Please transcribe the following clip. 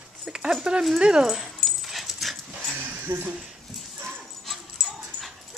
It's like, but I'm little.